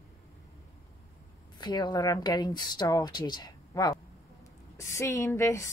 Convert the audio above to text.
Feel that I'm getting started. Well, seeing this